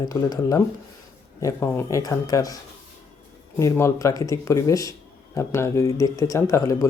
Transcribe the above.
তুলে ধরলাম এবং এখানকার নির্মল প্রাকৃতিক পরিবেশ আপনারা যদি দেখতে চান তাহলে।